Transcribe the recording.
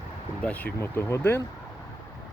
Датчик мотогодин.